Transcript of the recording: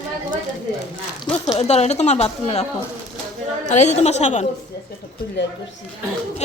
বুঝছো? ধরো, এটা তোমার বাথরুমে রাখো। আর এই যে তোমার সাবান। খুললে করছি।